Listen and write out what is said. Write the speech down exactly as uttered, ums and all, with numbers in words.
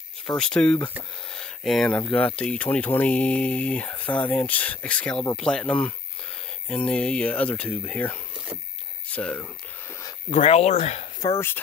First tube, and I've got the twenty twenty five inch Excalibur Platinum in the uh, other tube here. So, growler first.